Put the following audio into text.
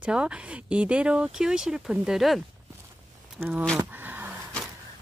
이대로 키우실 분들은